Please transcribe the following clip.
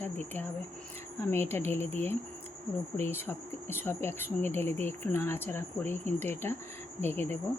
দিতে হবে। আমি এটা ঢেলে দিয়ে পুরোপুরি সব সব একসঙ্গে ঢেলে দিয়ে একটু নাড়াচাড়া করেই কিন্তু এটা ঢেকে দেবো।